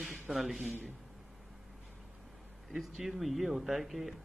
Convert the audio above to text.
किस तरह लिखेंगे? इस चीज़ में ये होता है कि।